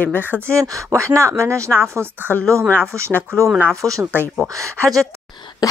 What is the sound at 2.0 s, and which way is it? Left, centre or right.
Speech, right.